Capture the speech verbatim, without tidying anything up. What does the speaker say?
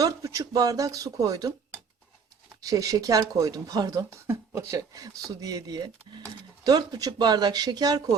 Dört buçuk bardak su koydum. Şey, şeker koydum pardon. Başak, su diye diye. Dört buçuk bardak şeker koydum.